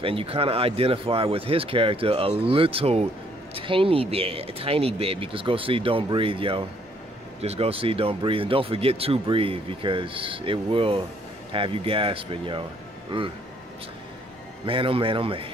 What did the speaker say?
And you kind of identify with his character a little tiny bit, tiny bit. Just go see Don't Breathe, yo. Just go see Don't Breathe. And don't forget to breathe, because it will have you gasping, yo. Man, oh man, oh man.